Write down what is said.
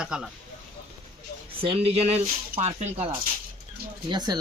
Colour, same ডিজাইনের purple colour, ঠিক আছে।